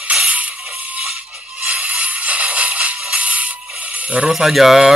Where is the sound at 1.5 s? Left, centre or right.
Right.